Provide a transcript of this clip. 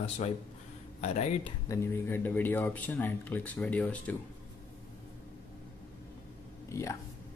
Swipe right, then you will get the video option and clicks videos too. Yeah.